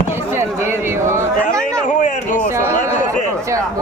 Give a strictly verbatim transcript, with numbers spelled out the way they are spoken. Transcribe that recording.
હવે એને હું યાર જોવો છો? માંગો છે.